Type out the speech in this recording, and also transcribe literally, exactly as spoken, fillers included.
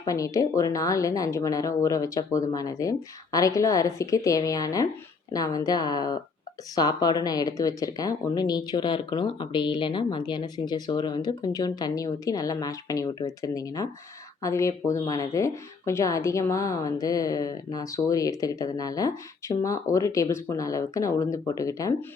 பண்ணிவிட்டு ஒரு நாலுலேருந்து அஞ்சு மணி நேரம் ஊற வச்சா போதுமானது. அரை கிலோ அரிசிக்கு தேவையான நான் வந்து சாப்பாடும் நான் எடுத்து வச்சுருக்கேன். ஒன்று நீச்சோறாக இருக்கணும், அப்படி இல்லைன்னா மத்தியானம் செஞ்ச சோறை வந்து கொஞ்சோண்டு தண்ணி ஊற்றி நல்லா மேஷ் பண்ணி விட்டு வச்சுருந்திங்கன்னா அதுவே போதுமானது. கொஞ்சம் அதிகமாக வந்து நான் சோறு எடுத்துக்கிட்டதுனால சும்மா ஒரு டேபிள் ஸ்பூன் அளவுக்கு நான் உளுந்து போட்டுக்கிட்டேன்.